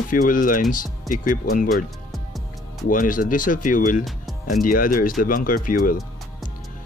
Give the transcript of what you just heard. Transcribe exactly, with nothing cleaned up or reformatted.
Fuel lines equipped on board. One is the diesel fuel and the other is the bunker fuel.